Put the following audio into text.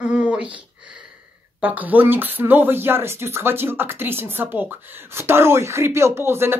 Мой. Поклонник снова яростью схватил актрисин сапог. Второй хрипел, ползая на